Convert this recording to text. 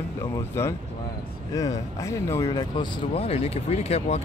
Almost done. Glass. Yeah, I didn't know we were that close to the water, Nick. If we'd have kept walking.